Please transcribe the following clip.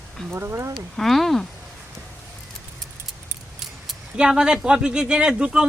বড় বড় হবে। যে আমাদের পপি কিচেনে দুটো।